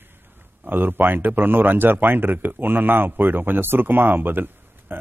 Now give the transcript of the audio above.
அது ஒரு பாயிண்ட். அப்புறம் இன்னொரு 5-6 பாயிண்ட் இருக்கு, ஒன்றுன்னா போயிடும், கொஞ்சம் சுருக்கமாக பதில்.